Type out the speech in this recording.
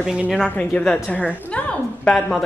And you're not going to give that to her. No. Bad mother.